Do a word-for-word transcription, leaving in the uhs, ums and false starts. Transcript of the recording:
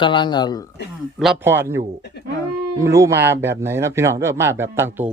กำลังอ่ะรับพรอยู่ ไม่รู้มาแบบไหนนะพี่น้องเด้อมาแบบตั้งตัว